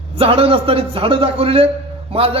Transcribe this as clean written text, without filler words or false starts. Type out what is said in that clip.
झाडं नसताना झाडं दाखवलेले आहेत. माझ्या.